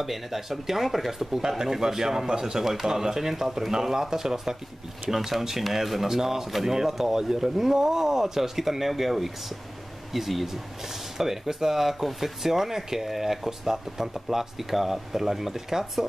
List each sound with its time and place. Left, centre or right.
0.0 s speech: centre
1.6 s speech: centre